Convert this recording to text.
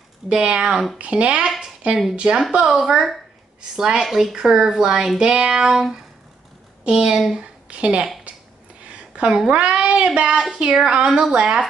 Down, connect, and jump over, slightly curved line down, in, connect. Come right about here on the left.